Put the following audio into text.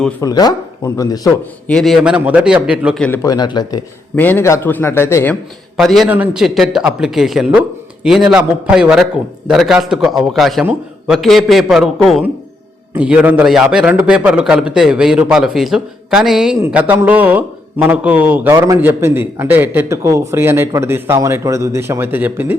యూస్ఫుల్గా ఉంటుంది. సో ఏది ఏమైనా మొదటి అప్డేట్లోకి వెళ్ళిపోయినట్లయితే మెయిన్గా చూసినట్లయితే 15 నుంచి టెట్ అప్లికేషన్లు ఈ నెల 30 వరకు దరఖాస్తుకు అవకాశము. ఒకే పేపరుకు 750, రెండు పేపర్లు కలిపితే 1000 రూపాయల ఫీజు. కానీ గతంలో మనకు గవర్నమెంట్ చెప్పింది అంటే టెట్కు ఫ్రీ అనేటువంటిది ఇస్తామనేటువంటిది ఉద్దేశం అయితే చెప్పింది.